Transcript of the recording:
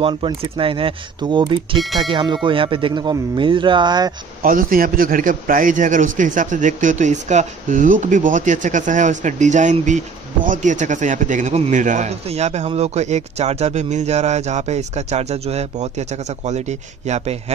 1.69 है, तो वो भी ठीक ठाक ही हम लोग को यहाँ पे देखने को मिल रहा है। और दोस्तों यहाँ पे जो घड़ी का प्राइस है अगर उसके हिसाब से देखते हो तो इसका लुक भी बहुत ही अच्छा खासा है और इसका डिजाइन भी बहुत ही अच्छा खासा यहाँ पे देखने को मिल रहा है। दोस्तों यहाँ पे हम लोग को एक चार्जर भी मिल जा रहा है, जहाँ पे इसका चार्जर जो है बहुत ही अच्छा खासा क्वालिटी यहाँ पे है।